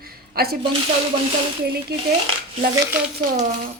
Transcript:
अशी बंद चालू बंद चालू केली की ते लगेचच.